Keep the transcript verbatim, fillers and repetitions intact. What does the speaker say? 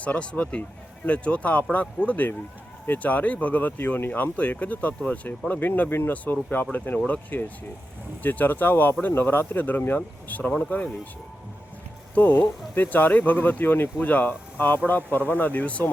સરસ્વતી અને ચોથા આપણા કુળદેવી. એ ચારેય ભગવતીઓની આમ તો એક જ તત્વ છે, પણ ભિન્ન ભિન્ન સ્વરૂપે આપણે તેને ઓળખીએ છીએ, જે ચર્ચાઓ આપણે નવરાત્રિ દરમિયાન શ્રવણ કરેલી છે. તો તે ચારેય ભગવતીઓની પૂજા આ આપણા પર્વના દિવસોમાં.